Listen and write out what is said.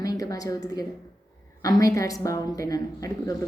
అమ్మాయి ఇంకా బాగా చదువుతుంది కదా, అమ్మాయి థాట్స్ బాగుంటాయి. నన్ను అడుగు.